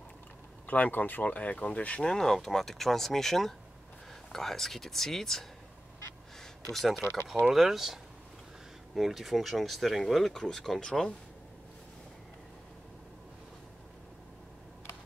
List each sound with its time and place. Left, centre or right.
0.7 s speech: left
2.0 s speech: centre
6.7 s speech: centre
7.0 s speech: left
7.5 s speech: centre